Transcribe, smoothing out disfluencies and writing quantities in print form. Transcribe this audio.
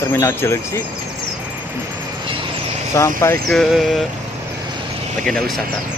Terminal Cileungsi sampai ke Legenda Wisata.